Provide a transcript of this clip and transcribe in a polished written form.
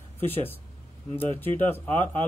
Fishes. The cheetahs are